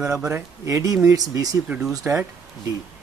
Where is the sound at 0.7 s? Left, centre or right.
Right.